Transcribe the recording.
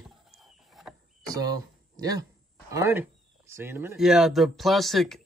So, yeah. Alrighty. See you in a minute. Yeah, the plastic